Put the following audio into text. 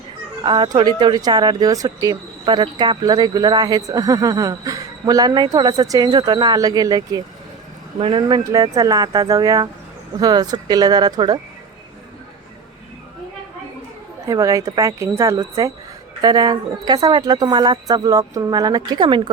थोडी तेवढी 4-8 दिवस सुट्टी, परत काय आपलं रेग्युलर आहेच. मुलांनाही थोडासा चेंज होतं ना आलं गेलं की, म्हणून म्हटलं चला आता जाऊया हो सुट्टीला जरा थोडं. हे बघा, इथं पॅकिंग चालूच आहे. तर कसा वाटला तुम्हाला आजचा ब्लॉग, तुम्ही मला नक्की कमेंट.